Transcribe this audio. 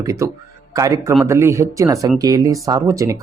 ಕಾರ್ಯಕ್ರಮದಲ್ಲಿ ಹೆಚ್ಚಿನ ಸಂಖ್ಯೆಯಲ್ಲಿ ಸಾರ್ವಜನಿಕರು.